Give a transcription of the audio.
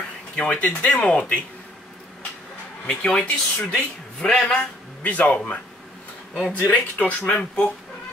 Qui ont été démontés, mais qui ont été soudés vraiment bizarrement. On dirait qu'ils touchent même pas.